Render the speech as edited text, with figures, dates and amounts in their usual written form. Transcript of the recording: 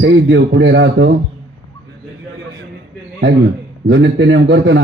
देव कुठे राहतो? आहे की नाही? जो नित्यनियम करतो ना.